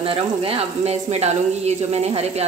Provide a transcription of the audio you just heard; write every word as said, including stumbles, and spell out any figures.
नरम हो गए हैं। अब मैं इसमें डालूंगी ये जो मैंने हरे प्याज।